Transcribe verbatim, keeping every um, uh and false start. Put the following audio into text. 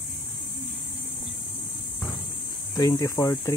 twenty-four three.